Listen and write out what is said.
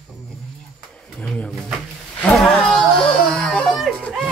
Yummy, yummy.